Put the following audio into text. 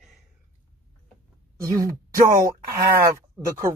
You don't have the